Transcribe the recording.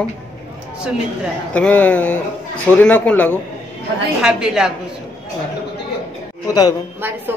સુમિત્રા. તમે સોરીના કોણ લાગો? ભાભી લાગુ છું. શું થાય? મારી.